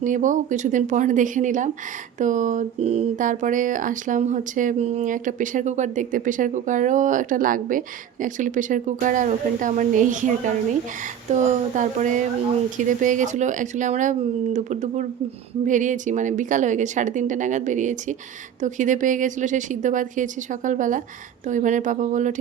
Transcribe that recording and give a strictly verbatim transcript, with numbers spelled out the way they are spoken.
নেবো কিছুদিন পর দেখে নিলাম। তো তারপরে আসলাম হচ্ছে একটা প্রেশার কুকার দেখতে। প্রেশার কুকারও একটা লাগবে, actually pressure cooker আর ওভেনটা আমার নেই এর কারণেই। তো তারপরে খিদে পেয়ে গেছিলো। অ্যাকচুয়ালি আমরা দুপুর দুপুর বেরিয়েছি, মানে বিকাল হয়ে গেছে, সাড়ে তিনটে নাগাদ বেরিয়েছি। তো খিদে পেয়ে গেছিলো, সেই সিদ্ধ ভাত খেয়েছি সকালবেলা। তো ইভানের পাপা বললো।